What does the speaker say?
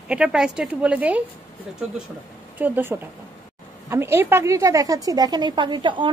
এটার প্রাইসটা একটু বলে দেই। এটা 1400 টাকা। 1400 টাকা। আমি এই পাগড়িটা দেখাচ্ছি, দেখেন এই পাগড়িটা।